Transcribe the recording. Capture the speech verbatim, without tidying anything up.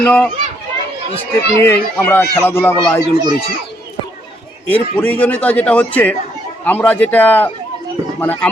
Step নিয়েই আমরা খেলাধুলাগুলো আয়োজন করেছি। এর প্রয়োজনীয়তা যেটা হচ্ছে, আমরা যেটা মানে।